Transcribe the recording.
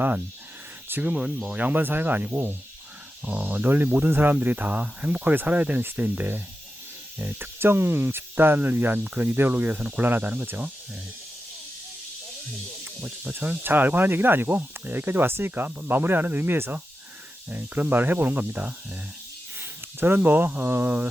지금은 뭐 양반 사회가 아니고 널리 모든 사람들이 다 행복하게 살아야 되는 시대인데, 예, 특정 집단을 위한 그런 이데올로기에서는 곤란하다는 거죠. 예. 뭐 저는 잘 알고 하는 얘기는 아니고 여기까지 왔으니까 한번 마무리하는 의미에서, 예, 그런 말을 해보는 겁니다. 예. 저는 뭐